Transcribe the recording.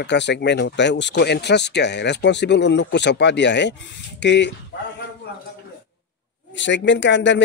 का सेगमेंट होता है, उसको एंट्रस्ट किया है, रेस्पॉन्सिबल उन लोग को सौंपा दिया है कि सेगमेंट का अंदर में।